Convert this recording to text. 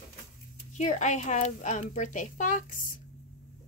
Here I have Birthday Fox.